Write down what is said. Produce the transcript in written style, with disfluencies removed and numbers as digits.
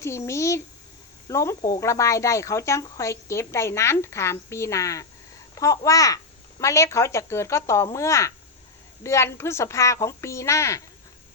ที่มี ลมโกกระบายได้เขาจังค่อยเก็บได้นานข้ามปีหน้าเพราะว่าเมล็ดเขาจะเกิดก็ต่อเมื่อ เดือนพฤษภาของปีหน้า